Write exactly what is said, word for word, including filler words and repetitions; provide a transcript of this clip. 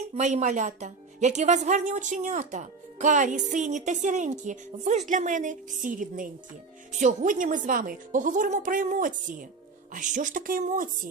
Мої малята, які у вас гарні оченята, карі, сині та сіренькі, ви ж для мене всі рідненькі. Сьогодні ми з вами поговоримо про емоції. А що ж таке емоції?